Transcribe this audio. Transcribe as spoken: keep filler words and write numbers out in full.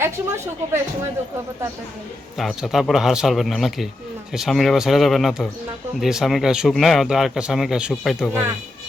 একসময় সুখ হবে, একসময় দুঃখ হবে, তাতে কি? আচ্ছা, তারপরে হার সারবেন না নাকি? না। সে স্বামীর আবার ছেড়ে যাবেন না তো? না, কখনো। যে স্বামীর কাছে সুখ নাই, হয়তো আরেকটা স্বামীর কাছে সুখ পাইতেও পারে।